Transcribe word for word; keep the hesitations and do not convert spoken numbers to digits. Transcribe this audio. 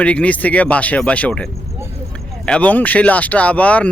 নিচ থেকে ভাসে ভাসে ওঠে এবং সেই লাশটা আবার।